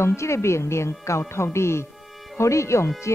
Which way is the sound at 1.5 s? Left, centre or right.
Left.